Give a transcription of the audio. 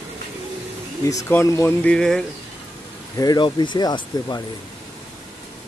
ISKCON মন্দিরের head অফিসে আসতে পারেন।